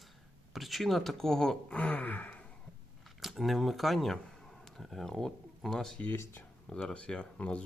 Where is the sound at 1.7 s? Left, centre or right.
Left.